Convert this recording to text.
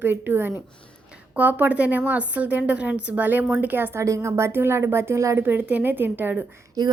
పెట్టు అని. కోపడితేనేమో అస్సలు తిండు ఫ్రెండ్స్, భలే మొండికేస్తాడు. ఇంకా బతిమలాడి బతిమలాడి పెడితేనే తింటాడు. ఇగో.